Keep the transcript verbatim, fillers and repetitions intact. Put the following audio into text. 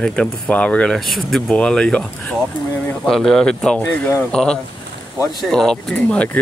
Recanto Fábrica, galera. Show de bola aí, ó. Top mesmo, hein, rapaziada. Valeu, Vitão. Pegando, ó. Pode chegar. Top demais.